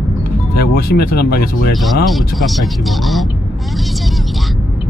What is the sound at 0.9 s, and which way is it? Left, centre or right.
Speech, left.